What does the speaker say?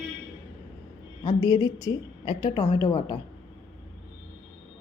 আর দিয়ে দিচ্ছি একটা টমেটো বাটা।